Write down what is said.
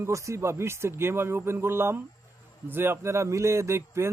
করছি বা 20 set game আমি ওপেন করলাম, যে আপনারা মিলে দেখবেন।